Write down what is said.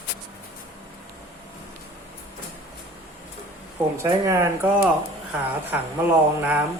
ผมใช้งานก็หาถังมาลองน้ำ